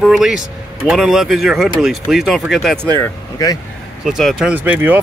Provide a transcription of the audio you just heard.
Release. One on the left is your hood release. Please don't forget that's there, okay? So let's turn this baby off.